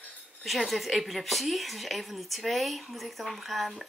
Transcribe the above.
De patiënt heeft epilepsie, dus een van die twee moet ik dan gaan.